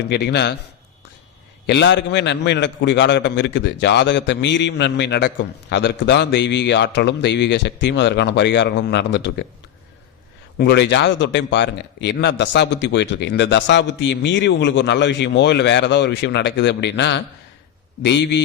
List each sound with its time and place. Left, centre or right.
0.1 s a man's voice: left
1.6 s a man's voice: left
10.6 s a man's voice: left